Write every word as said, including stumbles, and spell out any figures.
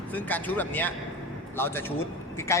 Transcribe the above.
ซึ่งการชูดแบบนี้ เราจะชูดใกล้